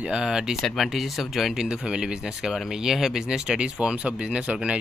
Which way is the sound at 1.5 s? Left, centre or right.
Centre.